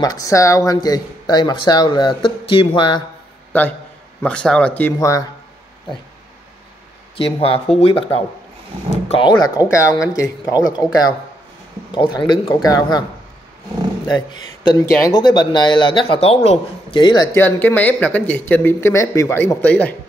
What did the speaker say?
Mặt sau anh chị, đây mặt sau là tích chim hoa. Đây, mặt sau là chim hoa. Đây, chim hoa phú quý bạc đầu. Cổ là cổ cao anh chị, cổ là cổ cao, cổ thẳng đứng, cổ cao ha. Đây, tình trạng của cái bình này là rất là tốt luôn, chỉ là trên cái mép nè các anh chị, trên cái mép bị vẩy một tí đây.